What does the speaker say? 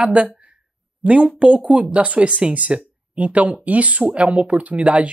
Nada, nem um pouco da sua essência. Então isso é uma oportunidade.